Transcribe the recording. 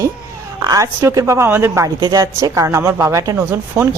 আজ শ্লোকের বাবা আমাদের বাড়িতে যাচ্ছে, কারণ আমার বাবা একটা নতুন ফোন।